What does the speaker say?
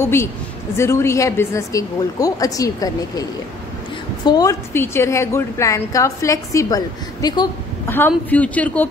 भी ज़रूरी है बिजनेस के गोल को अचीव करने के लिए। फोर्थ फीचर है गुड प्लान का फ्लेक्सिबल। देखो, हम फ्यूचर को